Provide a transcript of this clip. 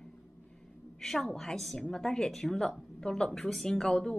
上午还行吧，但是也挺冷，都冷出新高度。